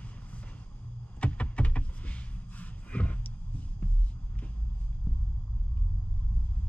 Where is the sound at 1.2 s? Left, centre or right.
Left.